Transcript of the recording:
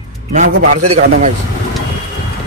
मैं आपको बाहर से दिखाता हूँ गाइस।